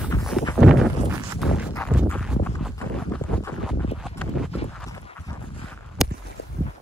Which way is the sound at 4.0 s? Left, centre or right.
Centre.